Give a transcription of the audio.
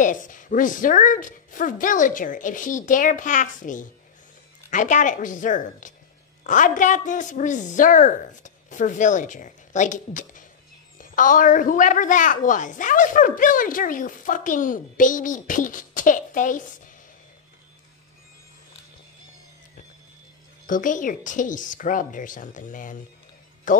This reserved for Villager if she dare pass me. I've got it reserved. I've got this reserved for Villager. Like, or whoever that was. That was for Villager, you fucking baby peach tit face. Go get your titty scrubbed or something, man. Go.